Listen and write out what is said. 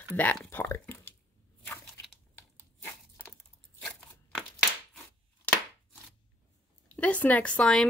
that part. This next slime